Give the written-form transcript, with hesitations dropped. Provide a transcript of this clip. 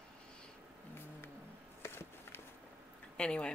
Anyway.